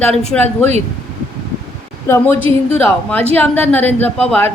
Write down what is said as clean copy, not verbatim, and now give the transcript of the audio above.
विश्वनाथ भोईर, प्रमोदजी हिंदूराव, माजी आमदार नरेंद्र पवार.